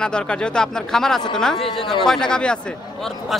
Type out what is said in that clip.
দরকার, যেহেতু আপনার খামার আছে তো না? কয়টা গাভী আছে?